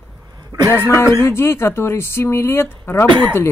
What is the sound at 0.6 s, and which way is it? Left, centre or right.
Speech, left.